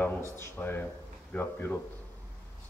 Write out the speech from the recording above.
Javnost šta je grad Pirot.